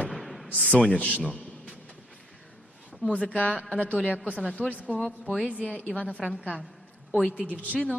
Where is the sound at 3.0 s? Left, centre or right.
Left.